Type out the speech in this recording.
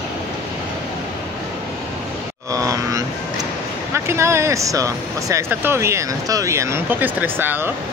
Más que nada eso. O sea, está todo bien, está todo bien. Un poco estresado.